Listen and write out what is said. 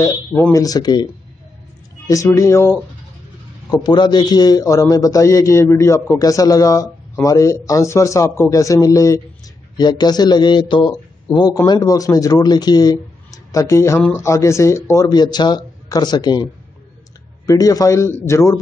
वो मिल सके। इस वीडियो को पूरा देखिए और हमें बताइए कि ये वीडियो आपको कैसा लगा, हमारे आंसर्स आपको कैसे मिले या कैसे लगे, तो वो कमेंट बॉक्स में ज़रूर लिखिए ताकि हम आगे से और भी अच्छा कर सकें। PDF file ज़रूर।